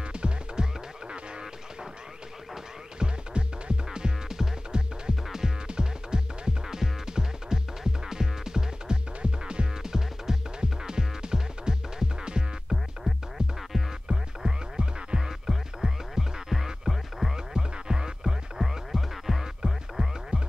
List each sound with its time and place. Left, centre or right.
0.1 s music: right
3.0 s music: right
9.8 s music: centre
14.0 s music: right; by 17.3 s centre
17.6 s music: centre
18.6 s music: centre